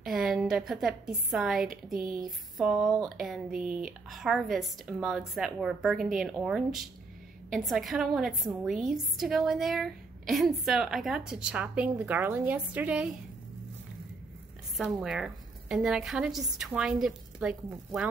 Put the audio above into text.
And I put that beside the fall and the harvest mugs that were burgundy and orange. And so I kind of wanted some leaves to go in there. And so I got to chopping the garland yesterday somewhere. And then I kind of just twined it, like wound